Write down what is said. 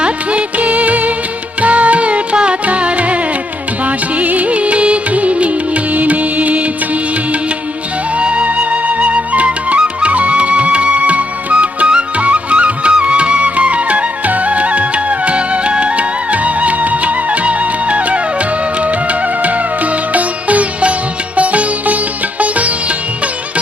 থেকে তাল পাতার এক বাঁশি কিনে এনেছি।